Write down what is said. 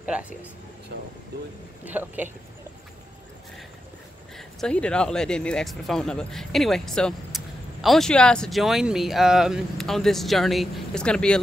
Gracias. So, do it. Okay. So he did all that, didn't he ask for the phone number. Anyway, so I want you guys to join me on this journey. It's going to be a